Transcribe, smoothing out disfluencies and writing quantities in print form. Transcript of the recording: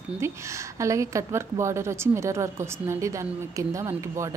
అలాగే cut work border వచ్చి mirror work వస్తుందండి. దాని కింద మనకి బార్డర్.